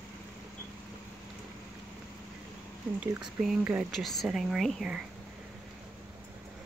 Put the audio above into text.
And Duke's being good, just sitting right here.